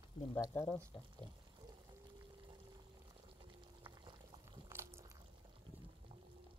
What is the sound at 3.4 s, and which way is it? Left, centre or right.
Boiling, right.